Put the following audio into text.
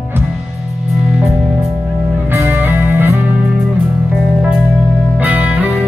(no speech)